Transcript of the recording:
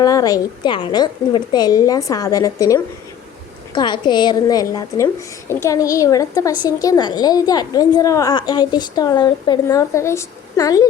റേറ്റാണ് ഇവിടുത്തെ എല്ലാ സാധനത്തിനും, കയറുന്ന എല്ലാത്തിനും. എനിക്കാണെങ്കിൽ ഇവിടുത്തെ, പക്ഷേ എനിക്ക് നല്ല രീതിയിൽ അഡ്വഞ്ചർ ആയിട്ട് ഇഷ്ടമുള്ളവർ പെടുന്നവർക്കൊക്കെ നല്ല.